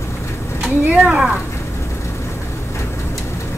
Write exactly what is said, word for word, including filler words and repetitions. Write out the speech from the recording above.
Yeah.